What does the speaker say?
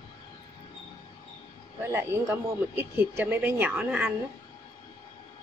Với lại Yến có mua một ít thịt cho mấy bé nhỏ nó ăn á.